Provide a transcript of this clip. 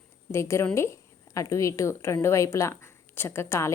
దగ్గరుండి అటు ఇటు రెండు వైపులా చక్కగా.